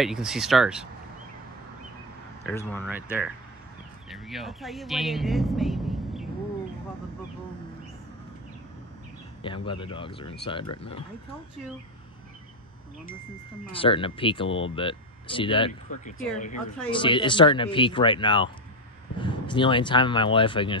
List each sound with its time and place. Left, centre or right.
0.0 s speech: centre
2.4 s speech: centre
9.4 s speech: centre
13.7 s speech: centre